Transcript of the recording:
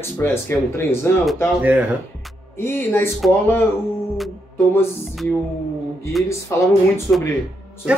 Express, que é um trenzão e tal. E na escola o Thomas e o Gui, eles falavam muito sobre.